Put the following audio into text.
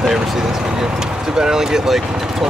They ever see this video. Too bad I only get like